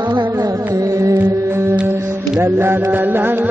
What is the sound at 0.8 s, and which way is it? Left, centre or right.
Music, right.